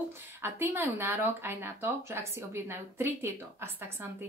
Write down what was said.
A tí majú nárok aj na to, že ak si objednajú 3 tieto astaxanthin.